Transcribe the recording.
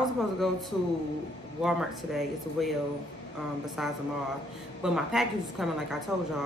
I was supposed to go to Walmart today as well, besides the mall. But my package was coming, like I told y'all.